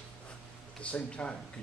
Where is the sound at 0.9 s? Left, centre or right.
Left.